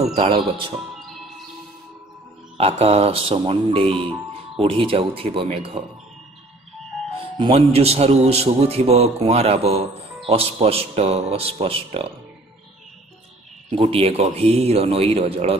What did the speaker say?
ଆଉ ତାଳଗଛ। ଆକାଶ ମଣ୍ଡେଇ ଉଡ଼ି ଯାଉଥିବ ମେଘ। ମଞ୍ଜୁଷାରୁ ଶୁଭୁଥିବ କୁଆଁରାବ ଅସ୍ପଷ୍ଟ ଅସ୍ପଷ୍ଟ। ଗୋଟିଏ ଗଭୀର ନଈର ଜଳ।